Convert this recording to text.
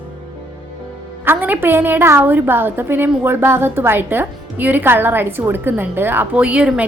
അങ്ങനെ പേനയുടെ ആ ഒരു ഭാഗത്ത് പിന്നെ മുകൾ ഭാഗത്തുമായിട്ട് ഈ ഒരു കളർ അടിച്ചു കൊടുക്കുന്നുണ്ട്. അപ്പോൾ ഈ ഒരു